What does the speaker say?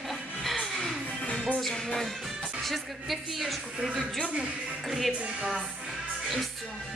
Боже мой. Сейчас как кофеечку приду, дерну крепенького. И все.